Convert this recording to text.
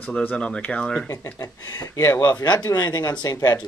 Pencil those in on their calendar. Yeah, well, if you're not doing anything on St. Patrick's